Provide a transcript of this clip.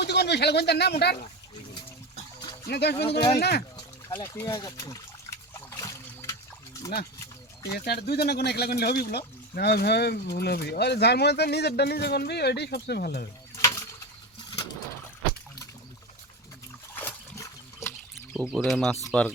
কোন বিশাল কোনটা না মোটার না 10 পর্যন্ত করবেন না। খালে ঠিক আছে। না, ঠিক আছে, দুইজনে কোন একলা কোনলে হবি বলো। না, ওইভাবে ভুল হবে। আরে যার মনে তার নিজেরটা নিজে গনবি, ওইটাই সবচেয়ে ভালো হবে। পুকুরে মাছ পার।